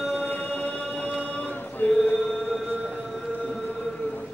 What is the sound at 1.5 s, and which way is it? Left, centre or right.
Chant, left.